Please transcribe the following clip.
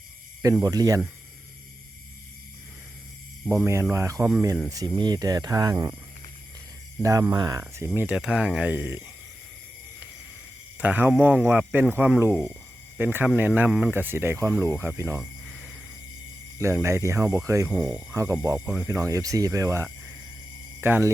เป็นบทเรียน บ่แม่นว่าคอมเมนต์สิมีแต่ทางดราม่า สิมีแต่ทางไอ้ ถ้าเฮามองว่าเป็นความรู้ เป็นคำแนะนำ มันก็สิได้ความรู้ครับพี่น้อง เรื่องใดที่เฮาบ่เคยฮู้ เฮาก็บอกพ่อแม่พี่น้อง FC ไปว่า การ